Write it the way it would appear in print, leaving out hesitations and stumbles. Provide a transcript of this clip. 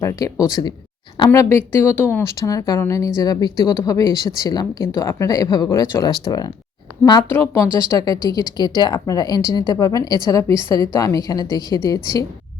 পার্কে পৌঁছে দিবে। আমরা ব্যক্তিগত অনুষ্ঠানের কারণে নিজেরা ব্যক্তিগতভাবে এসেছিলাম, কিন্তু আপনারা এভাবে করে চলে আসতে পারেন। মাত্র 50 টাকায় টিকিট কেটে আপনারা এন্ট্রি নিতে পারবেন। এছাড়া বিস্তারিত আমি এখানে দেখিয়ে দিয়েছি।